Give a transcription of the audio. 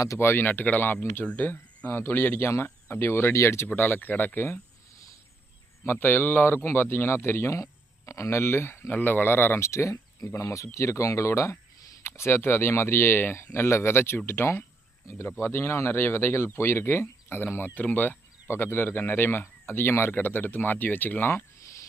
நாற்று பாவி நட்டுக்கிடலாம் அப்படின்னு சொல்லிட்டு தொழி அடிக்காமல் அப்படியே ஒரு அடி அடித்து போட்டால கிடக்கு. மற்ற எல்லாருக்கும் பார்த்தீங்கன்னா தெரியும், நெல் நல்லா வளர ஆரம்பிச்சிட்டு இப்போ நம்ம சுற்றி இருக்கவங்களோட சேர்த்து அதே மாதிரியே நெல்லை விதைச்சி விட்டுட்டோம். இதில் பார்த்தீங்கன்னா நிறைய விதைகள் போயிருக்கு. அதை நம்ம திரும்ப பக்கத்தில் இருக்க நிறைய அதிகமாக இருக்க இடத்த எடுத்து மாற்றி வச்சுக்கலாம்.